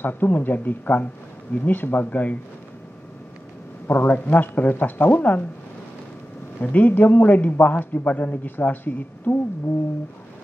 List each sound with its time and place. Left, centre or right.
0.0 s a man's voice: left
3.8 s a man's voice: left
4.1 s a man's voice: left
6.6 s a man's voice: left